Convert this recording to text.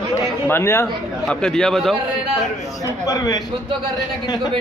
मान्या, आपका दिया बताओ।